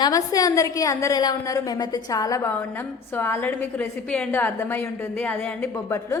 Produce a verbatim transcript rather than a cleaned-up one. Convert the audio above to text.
నమస్తే అందరికీ, అందరు ఎలా ఉన్నారు? మేమైతే చాలా బాగున్నాం. సో ఆల్రెడీ మీకు రెసిపీ ఏంటో అర్థమై ఉంటుంది, అదే అండి బొబ్బట్లు.